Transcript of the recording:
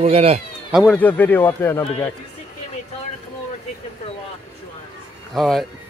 I'm gonna do a video up there and I'll be back. If you see Kimmy, tell her to come over and take him for a walk if she wants. All right.